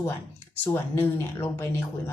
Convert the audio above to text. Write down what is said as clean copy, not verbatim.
ส่วนหนึ่งเนี่ยลงไปในขุยมะ